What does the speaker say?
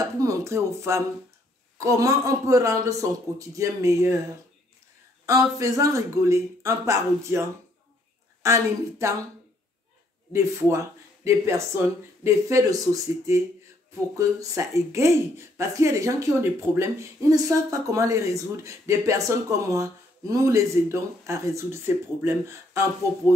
Pour montrer aux femmes comment on peut rendre son quotidien meilleur en faisant rigoler, en parodiant, en imitant des fois des personnes, des faits de société pour que ça égaye. Parce qu'il y a des gens qui ont des problèmes, ils ne savent pas comment les résoudre. Des personnes comme moi, nous les aidons à résoudre ces problèmes en proposant.